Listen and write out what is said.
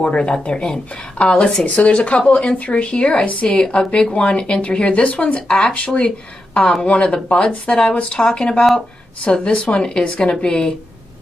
Order that they're in. Let's see. So there's a couple in through here. I see a big one in through here. This one's actually one of the buds that I was talking about. So this one is going to be